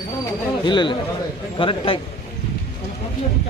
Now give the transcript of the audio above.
ಇಲ್ಲ ಇಲ್ಲ, ಕರೆಕ್ಟಾಗಿ.